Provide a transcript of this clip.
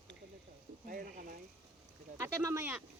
Kaya ng kamay. Ate, mamaya.